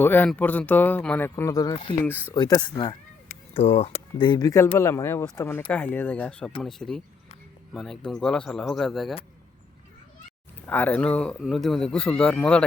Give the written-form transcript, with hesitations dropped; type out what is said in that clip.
তো এখন পর্যন্ত মানে কোনো ধরনের ফিলিংস হইতাছে না। তো দেখি বিকালবেলা মানে অবস্থা মানে কাহালিয়া জায়গা সব মানুষেরই, মানে একদম গলা সলা হোকা জায়গা। আর এনো নদীর মধ্যে গোসল দেওয়ার মজাটা।